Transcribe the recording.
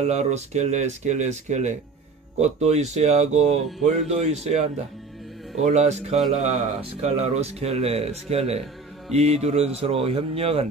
로스켈레 스켈레 스켈레. 꽃도 있어야 하고 벌도 있어야 한다. 올라스칼라 스칼라 로스켈레 스켈레. 이 둘은 서로 협력한다.